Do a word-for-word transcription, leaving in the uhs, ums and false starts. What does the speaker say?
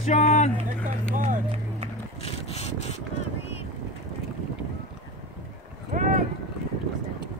Sean.